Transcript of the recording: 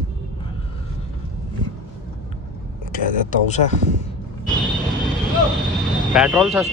कह देता हूँ उसे। पेट्रोल सस्ता।